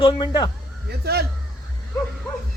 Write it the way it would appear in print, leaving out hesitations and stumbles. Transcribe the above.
2 मिनिटं. ये चल.